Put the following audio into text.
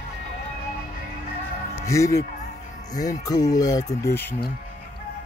Heated and cool air conditioning.